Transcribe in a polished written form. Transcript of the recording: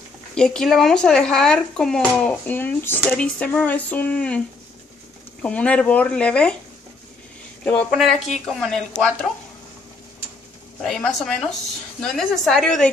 Y aquí la vamos a dejar como un steady simmer, es como un hervor leve. Le voy a poner aquí como en el 4, por ahí más o menos. No es necesario de